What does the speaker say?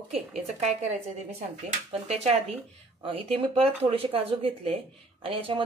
Okay, याचं काय करायचं ते मी सांगते, पण त्याच्या आधी इथे मी परत थोडेसे काजू घेतले आणि याच्यामध्ये.